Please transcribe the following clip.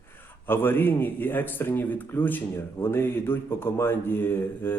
Аварійні і екстрені відключення, вони йдуть по команді.